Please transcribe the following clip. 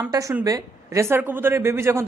নামটা শুনবে, রেসার কবুতরের বেবি যখন।